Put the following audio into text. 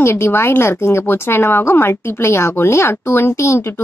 இங்கே டிவைடில் இருக்குது, இங்கே போச்சுன்னா என்னவாகும்? மல்டிப்ளை ஆகும் இல்லையா? 20 இன்ட்டு 2.